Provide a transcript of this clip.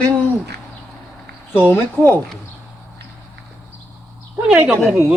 เป็นโซ่ไมโคร ผู้ใหญ่ก็บ่ฮู้